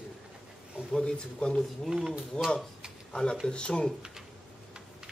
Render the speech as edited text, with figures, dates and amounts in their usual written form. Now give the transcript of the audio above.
On peut dire, quand vous voyez à la personne.